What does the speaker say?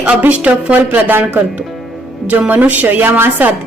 अभिष्ट फल प्रदान करतो. जो मनुष्य या मासात